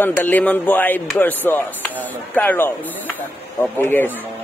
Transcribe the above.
The Lemon Boy versus Carlos. Okay guys.